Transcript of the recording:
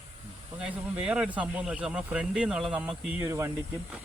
അപ്പം ഗൈസ്, അപ്പം വേറെ ഒരു സംഭവം എന്ന് വെച്ചാൽ നമ്മുടെ ഫ്രണ്ടിൽ നിന്നുള്ള നമുക്ക് ഈ ഒരു വണ്ടിക്ക്